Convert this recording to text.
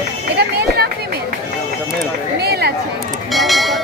এটা মেল না female? Mail আছে।